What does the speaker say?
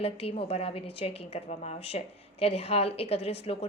અલગ ટીમો બનાવીને ચેકિંગ કરવામાં આવશે. ત્યારે હાલ 31 લોકો.